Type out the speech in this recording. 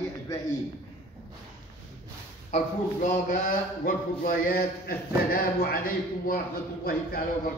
أجمعين. الفضلاء والفضليات، السلام عليكم ورحمة الله تعالى وبركاته.